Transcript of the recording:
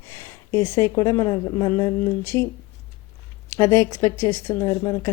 ఏసై కూడా మన నుంచి అదే ఎక్స్పెక్ట్ చేస్తున్నారు. మన.